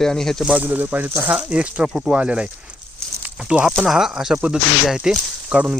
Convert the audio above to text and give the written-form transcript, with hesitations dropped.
आणि ह्याच्या बाजूला जर पाहिलं तर हा एक्स्ट्रा फुटवा आलेला आहे, तो आपण हा अशा पद्धतीने जे आहे ते काढून.